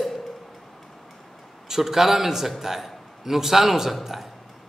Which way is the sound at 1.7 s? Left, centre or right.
Centre.